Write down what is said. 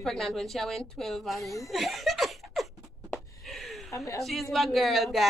Pregnant when she went 12 and I mean, she's my girl, guys.